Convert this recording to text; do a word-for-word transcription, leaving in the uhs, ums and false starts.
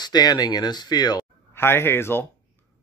Standing in his field. Hi, Hazel.